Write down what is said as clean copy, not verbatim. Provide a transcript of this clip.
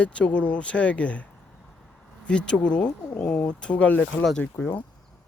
아래쪽으로 3개, 위쪽으로 두 갈래 갈라져 있고요.